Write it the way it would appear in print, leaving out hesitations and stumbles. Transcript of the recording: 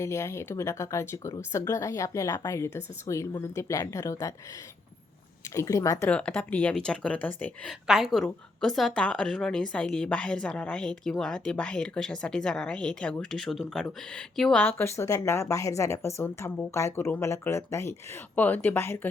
आहे, तुम्ही नका काळजी करू, सगळं काही आपल्याला पाहिजे तसंच होईल, म्हणून ते प्लॅन ठरवतात. इकडे मात्र आता प्रिया विचार करत असते, काय करू, कसं आता अर्जुन आणि सायली बाहेर जाणार आहेत किंवा ते बाहेर कशासाठी जाणार आहेत ह्या गोष्टी शोधून काढू किंवा कसं त्यांना बाहेर जाण्यापासून थांबवू, काय करू मला कळत नाही. पण ते बाहेर.